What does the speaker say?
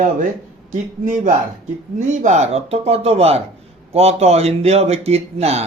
হবে কিতনি বার। কিতনি বার অর্থ কতবার। কত হিন্দি হবে কিতনা।